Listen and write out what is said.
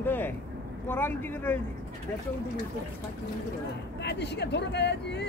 근데 꼬랑지를 내 정도면 좀 찾기 힘들어요. 아저씨가 돌아가야지.